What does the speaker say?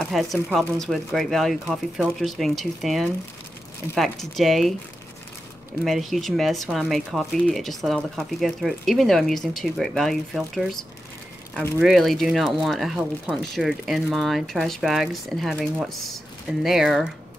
I've had some problems with Great Value coffee filters being too thin. In fact, today it made a huge mess when I made coffee. It just let all the coffee go through, even though I'm using two Great Value filters. I really do not want a hole punctured in my trash bags and having what's in there.